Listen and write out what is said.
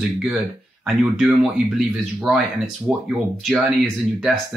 Are good and you're doing what you believe is right and it's what your journey is and your destiny.